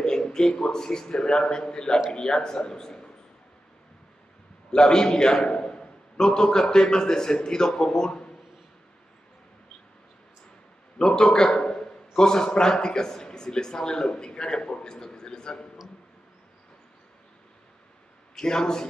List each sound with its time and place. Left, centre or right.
0.0 s a man's voice: centre
4.7 s a man's voice: centre
11.0 s a man's voice: centre
18.4 s a man's voice: centre